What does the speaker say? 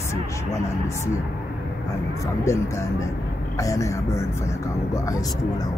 Message, one and the same. And from them time there, I and I burn fire, because we go high school and